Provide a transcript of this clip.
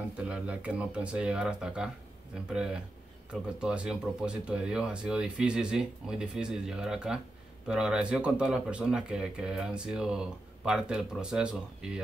La verdad que no pensé llegar hasta acá. Siempre creo que todo ha sido un propósito de Dios. Ha sido difícil, sí, muy difícil llegar acá. Pero agradecido con todas las personas que han sido parte del proceso y